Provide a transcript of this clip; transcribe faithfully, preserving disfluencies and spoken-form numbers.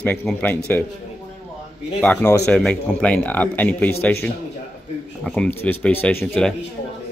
Make a complaint too. But I can also make a complaint at any police station. I come to this police station today.